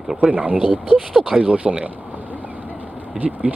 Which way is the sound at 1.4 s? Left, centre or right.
Right.